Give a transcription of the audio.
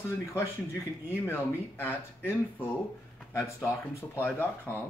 Has any questions, you can email me at info@stockroomsupply.com.